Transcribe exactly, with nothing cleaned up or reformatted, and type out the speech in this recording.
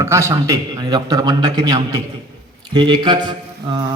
प्रकाश आमटे आणि डॉक्टर मंदाकिनी आमटे हे एकाच अं,